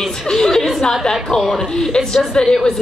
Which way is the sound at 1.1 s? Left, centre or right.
Centre.